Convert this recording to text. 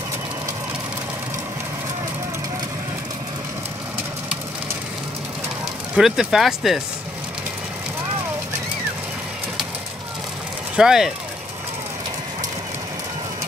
Put it the fastest. Try it.